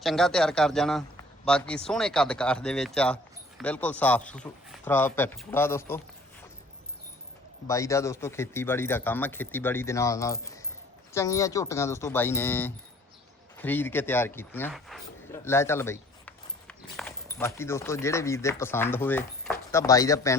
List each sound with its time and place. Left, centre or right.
0.0 s a man's voice: centre
7.7 s speech: centre